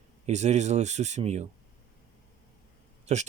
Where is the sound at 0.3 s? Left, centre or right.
Right.